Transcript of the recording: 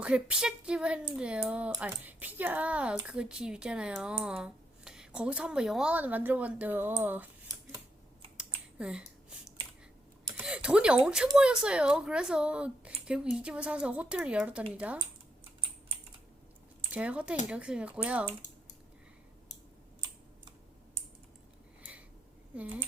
그래, 피자집을 했는데요. 아니, 피자 그거 집 있잖아요. 거기서 한번 영화관을 만들어봤는데요. 네. 돈이 엄청 모였어요. 그래서 결국 이 집을 사서 호텔을 열었답니다. 제 호텔 이렇게 생겼고요. 네.